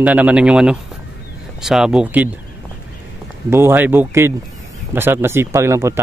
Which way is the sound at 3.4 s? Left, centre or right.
Centre.